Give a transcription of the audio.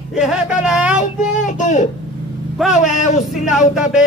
E revelar ao mundo qual é o sinal da